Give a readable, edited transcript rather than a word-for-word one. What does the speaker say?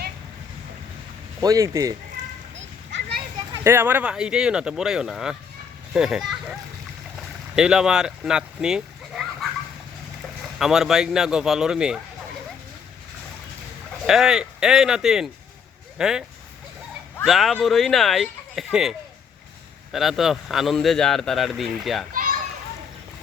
কই যাইতে? এ আমার এটাইও না তো, বড়াইও না। এই হলো আমার নাতনি, আমার বাইক না গোপালর মেয়ে। এই এই নাতিন, হ্যাঁ যা বড়ই নাই, তারা তো আনন্দে যার তারার দিনটা।